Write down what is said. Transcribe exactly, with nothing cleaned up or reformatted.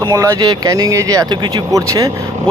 মোল্লা যে ক্যানিংয়ে যে এত কিছু করছে।